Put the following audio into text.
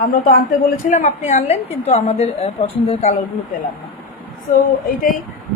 আমরা তো আনতে বলেছিলাম, আপনি আনলেন, কিন্তু আমাদের পছন্দের কালারগুলো পেলাম না। সো এইটাই।